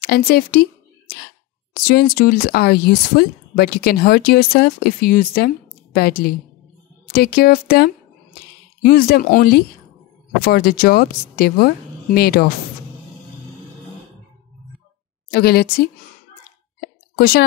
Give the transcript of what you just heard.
And safety. Students, tools are useful, but you can hurt yourself if you use them badly. Take care of them. Use them only for the jobs they were made of. Okay, let's see. Question.